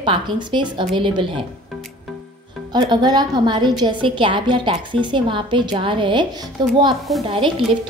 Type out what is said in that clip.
Parking space available है। और अगर आप हमारे जैसे कैब या टैक्सी से वहाँ पे जा रहे हैं तो वो आपको डायरेक्ट लिफ्ट।